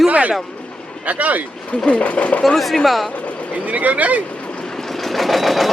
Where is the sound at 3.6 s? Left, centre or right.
Right.